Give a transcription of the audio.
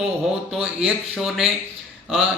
હોવ તો 100 ને